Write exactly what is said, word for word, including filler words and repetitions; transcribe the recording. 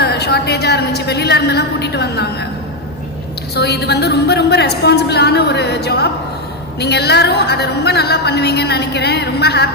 ஷார்ட்டேஜாக இருந்துச்சு. வெளியில இருந்தெல்லாம் கூட்டிகிட்டு வந்தாங்க. ஸோ இது வந்து ரொம்ப ரொம்ப ரெஸ்பான்சிபிளான ஒரு ஜாப். நீங்கள் எல்லாரும் அதை ரொம்ப நல்லா பண்ணுவீங்கன்னு நினைக்கிறேன். ரொம்ப ஹாப்பி.